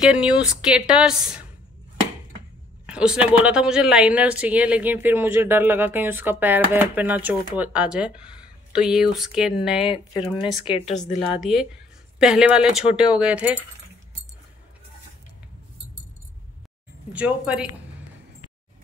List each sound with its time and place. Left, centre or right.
0.0 s a woman's voice: centre
2.9 s speech: centre
9.8 s speech: left
12.2 s speech: centre
17.1 s speech: centre